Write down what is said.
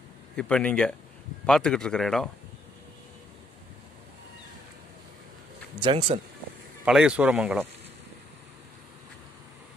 இப்போ நீங்கள் பார்த்துக்கிட்டு இருக்கிற இடம் ஜங்ஷன், பழைய சூரமங்கலம்.